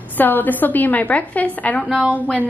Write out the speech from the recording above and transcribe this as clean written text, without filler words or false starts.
So this will be my breakfast. I don't know when